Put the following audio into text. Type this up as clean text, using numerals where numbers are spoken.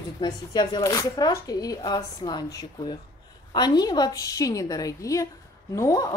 Носить. Я взяла и Зехрашке, и Асланчику их. Они вообще недорогие, но